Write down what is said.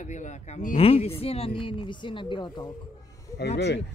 Nije ni visina bila toliko. Ali gledaj,